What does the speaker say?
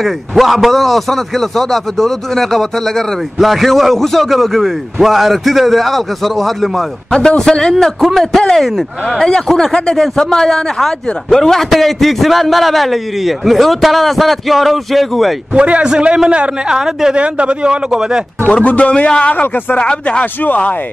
Wax badan oo sanadkii la soo dhaafay dawladdu inay qabata laga rabay, laakiin wuxuu ku soo gebagabeeyey waa aragtideeda aqalka sare u hadli maayo. Haddausan cidna ku matalaynin, iyakuna ka dhegaysan maayaane xaa jira. War wax tegay tiigsimaad mala baa la yidhiye, muxuu talada sanadkii hore u sheegi waayey? Wari isinlaymana ernay aanadeedeen dabadii oo la gobade. War guddoomiyaha aqalka sare Cabdi Xaashiyuu ahaaye.